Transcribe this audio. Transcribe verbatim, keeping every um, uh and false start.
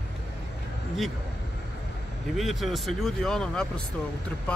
Ljigavo. Gdje vidite da se ljudi ono naprosto utrpavaju.